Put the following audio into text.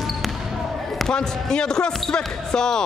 パンチ、インアウトクロスバック。そう。